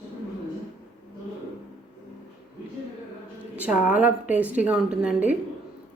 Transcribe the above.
చాలా టేస్టీగా ఉంటుందండి.